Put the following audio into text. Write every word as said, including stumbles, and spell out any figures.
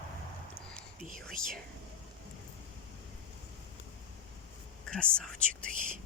Білий. Красавчик такий.